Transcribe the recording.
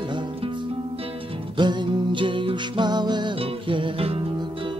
Lat będzie już małe okienko.